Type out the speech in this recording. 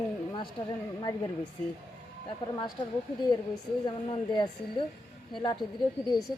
মাস্টারে মারিবার বইছে, তারপরে মাস্টার বউ ফিরিয়ে বইছে, যেমন নন্দে আসছিল সে লাঠি দিয়ে ফিরে এসে।